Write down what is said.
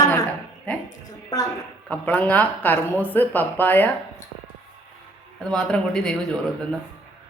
കേട്ടോ. കപ്പളങ്ങ, കർമൂസ്, പപ്പായ, അത് മാത്രം കൂട്ടി ദൈവം ചോറ് തിന്നു.